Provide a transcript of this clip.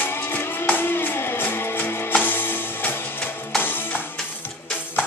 (no speech)